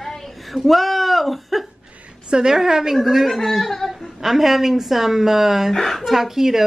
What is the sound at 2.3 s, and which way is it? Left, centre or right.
Speech, right.